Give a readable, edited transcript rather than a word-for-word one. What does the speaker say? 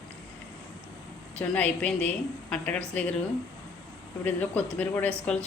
చూడండి, అయిపోయింది మట్టగడసల ఎగురు. ఇప్పుడు ఇందులో కొత్తిమీర కూడా వేసుకోవాలి.